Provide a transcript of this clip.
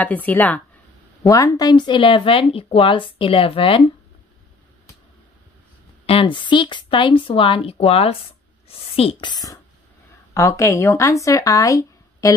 Natin sila. 1 times 11 equals 11. And 6 times 1 equals 6. Okay, yung answer ay